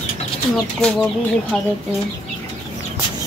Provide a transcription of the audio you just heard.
आपको वो भी दिखा देते हैं।